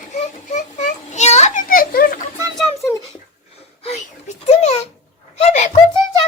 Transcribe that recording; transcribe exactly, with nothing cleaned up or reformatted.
Ya bebe dur, kurtaracağım seni. Ay, bitti mi? Bebe kurtaracağım.